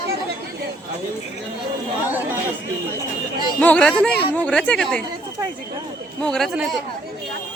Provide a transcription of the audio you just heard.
मोगऱ्याचं नाही का? मोगऱ्याचं आहे का ते? मोगऱ्याचं नाही तो.